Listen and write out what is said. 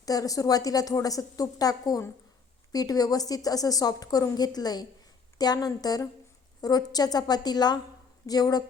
तर सुरुवातीला थोडंसं तूप टाकून पीठ व्यवस्थित असं सॉफ्ट करून घेतलं आहे. त्यानंतर रोजच्या चपातीला जेवढं